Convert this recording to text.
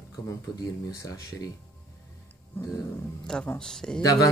Comment on peut dire, mieux ça, chérie? D'avancer.